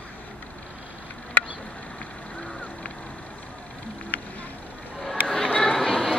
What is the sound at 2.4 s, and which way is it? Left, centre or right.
Vehicle, left.